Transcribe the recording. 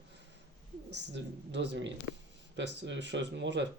до змін. Що може.